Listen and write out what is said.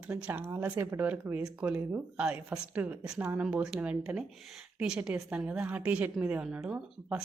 చాలాసేపటి వరకు వేసుకోలేదు. ఫస్ట్ స్నానం పోసిన వెంటనే టీషర్ట్ వేస్తాను కదా, ఆ టీషర్ట్ మీదే ఉన్నాడు. ఫస్ట్.